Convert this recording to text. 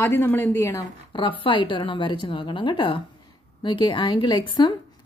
ആദ്യം നമ്മൾ എന്ത് ചെയ്യണം? റഫായിട്ട് ഒരെണ്ണം വരച്ച് നോക്കണം കേട്ടോ. നോക്കിയേ, ആംഗിൾ എക്സും.